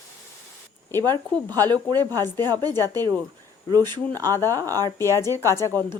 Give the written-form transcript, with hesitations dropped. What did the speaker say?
এবার খুব ভালো করে ভাজতে হবে যাতে রসুন, আদা আর পেঁয়াজের কাঁচা গন্ধ।